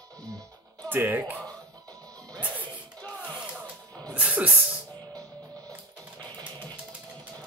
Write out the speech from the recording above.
Dick.